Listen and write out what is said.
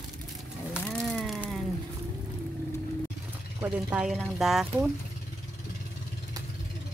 Ayan. Kuha din tayo ng dahon.